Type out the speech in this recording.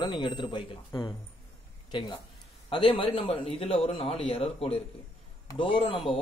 நீங்கள் எடுத்துகிட்டு போய்க்கலாம். சரிங்களா? அதே மாதிரி நம்ம இதில் ஒரு 4 எரர் கோடு இருக்குது. டோரை நம்ம